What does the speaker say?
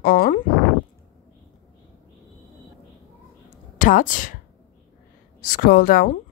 On, touch, scroll down.